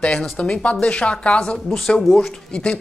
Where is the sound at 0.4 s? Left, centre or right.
Left.